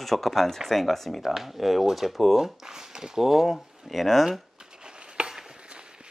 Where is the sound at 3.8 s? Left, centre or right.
Centre.